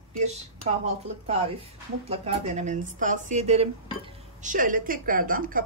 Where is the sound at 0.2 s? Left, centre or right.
Centre.